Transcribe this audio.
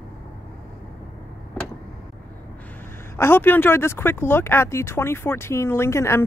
I hope you enjoyed this quick look at the 2014 Lincoln.